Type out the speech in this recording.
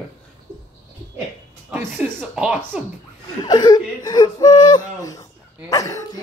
This is awesome. You can't toss with a mouse.